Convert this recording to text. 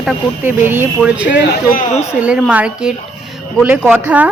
করতে বেরিয়ে পড়েছে। চৈত্র সেলের মার্কেট বলে কথা।